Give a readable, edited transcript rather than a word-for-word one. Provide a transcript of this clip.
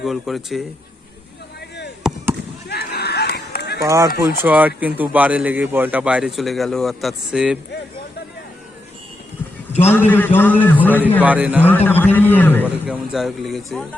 গোল করেছে। Powerful shot, কিন্তু বারে লেগে বলটা বাইরে চলে গেল, অর্থাৎ সেভ। জল দেবে, জল দেবে, সরি, পারে না। জলটা মাঠে নিয়ে যাবে। বলে কেমন যাই হোক লেগেছে।